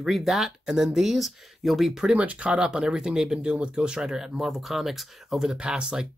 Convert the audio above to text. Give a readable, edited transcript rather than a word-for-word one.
Read that and then these, you'll be pretty much caught up on everything they've been doing with Ghost Rider at Marvel Comics over the past like